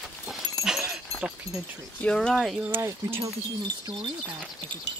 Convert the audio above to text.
Documentary. You're right, you're right. We tell the human story about everybody.